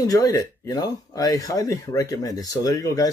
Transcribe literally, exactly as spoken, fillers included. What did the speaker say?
Enjoyed it, you know. I highly recommend it. So there you go, guys.